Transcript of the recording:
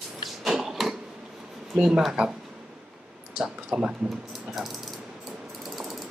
ลื่นมากครับ จับสมัครมือนะครับ